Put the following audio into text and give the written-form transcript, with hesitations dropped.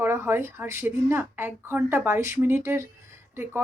করা হয়। আর সেদিন না 1 ঘন্টা 22 মিনিটের রেকর্ড।